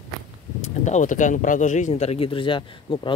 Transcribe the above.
Да, вот такая, ну, правда жизни, дорогие друзья. Ну, правда.